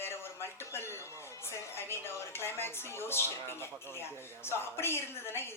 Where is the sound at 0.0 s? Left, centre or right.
Left.